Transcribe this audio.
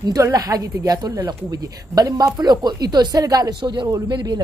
Ntolu la haaju te jee, atolu le la kuu be jee. Bari m be a fo la ko itolu Senegal soojaroolu mennu be i la.